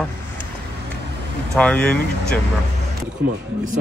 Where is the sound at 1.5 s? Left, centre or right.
Centre.